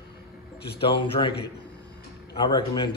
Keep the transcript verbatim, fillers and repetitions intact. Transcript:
Just don't drink it. I recommend.